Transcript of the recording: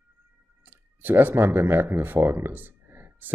Zuerst mal bemerken wir Folgendes.